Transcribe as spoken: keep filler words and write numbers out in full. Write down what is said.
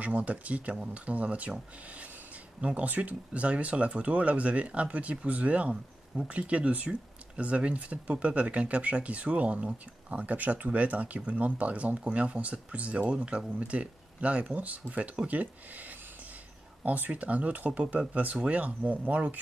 Tactique avant d'entrer dans un bâtiment. Donc ensuite, vous arrivez sur la photo, là vous avez un petit pouce vert, vous cliquez dessus, vous avez une fenêtre pop-up avec un captcha qui s'ouvre, donc un captcha tout bête, hein, qui vous demande par exemple combien font sept plus zéro, donc là vous mettez la réponse, vous faites OK. Ensuite un autre pop-up va s'ouvrir, bon moi en l'occurrence